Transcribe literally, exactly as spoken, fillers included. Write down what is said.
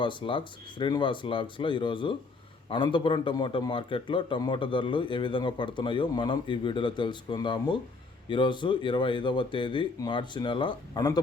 లాక్స్ శ్రీనివాస్ లాక్స్లో ఈరోజు అనంతపురం టమోటా మార్కెట్లో టమోటా ధరలు ఏ విధంగా పడుతున్నాయో మనం ఈ వీడియోలో తెలుసుకుందాము. ఈరోజు ఇరవై ఐదవ తేదీ మార్చి నెల. అనంత.